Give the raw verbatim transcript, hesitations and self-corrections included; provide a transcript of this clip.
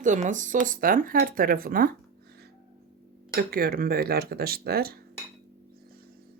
Aldığımız sostan her tarafına döküyorum böyle arkadaşlar.